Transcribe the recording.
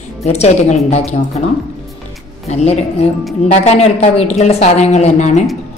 തീർച്ചയായിട്ടും നിങ്ങൾ ഉണ്ടാക്കി നോക്കണം. നല്ലൊരു ഉണ്ടാക്കാനും എളുപ്പമാണ്, വീട്ടിലുള്ള സാധനങ്ങൾ തന്നെയാണ്.